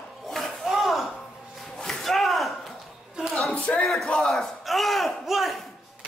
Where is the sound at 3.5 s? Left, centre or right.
Centre.